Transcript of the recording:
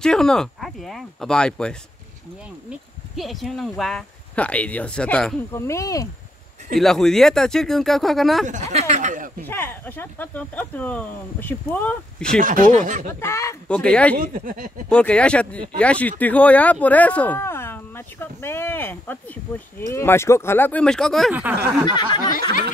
¿O no? Ah, bien. Bye, pues. Bien. Mi ¿qué es un gua? Ay, Dios, ya está. Comí. ¿Y la judieta, chica, un caco acá? O sea, otro, xipú. Xipú. Porque ya xitijo ya, por eso. No, machkok be. Otro xipú, sí. Machkok, jala, güey, machkok, güey.